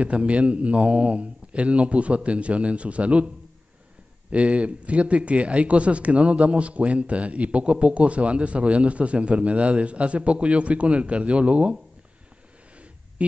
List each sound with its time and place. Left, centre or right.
0.0 s speech: right
4.3 s speech: right